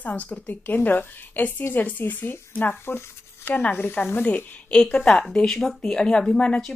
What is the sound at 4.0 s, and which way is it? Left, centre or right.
Speech, left.